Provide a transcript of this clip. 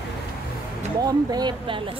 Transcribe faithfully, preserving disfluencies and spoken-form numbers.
Bombay Palace.